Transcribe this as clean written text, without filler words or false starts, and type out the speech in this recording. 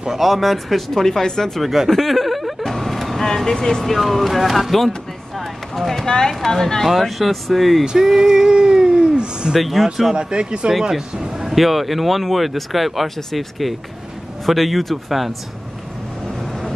For all mans pitch 25 cents, we're good. And this is your happy birthday sign. Okay, guys, have a nice Arsha Safe. Jeez. The YouTube. Mashallah, thank you so much. You. Yo, in one word, describe Arsha Safe's cake for the YouTube fans.